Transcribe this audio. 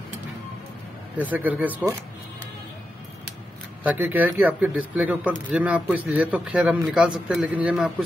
ऐसे करके इसको, ताकि क्या है कि आपके डिस्प्ले के ऊपर, ये मैं आपको इसलिए तो खैर हम निकाल सकते हैं, लेकिन ये मैं आपको।